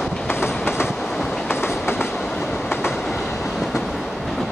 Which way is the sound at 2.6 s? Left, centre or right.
Left.